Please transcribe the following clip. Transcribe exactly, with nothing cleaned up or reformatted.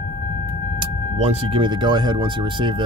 Once you give me the go-ahead, once you receive the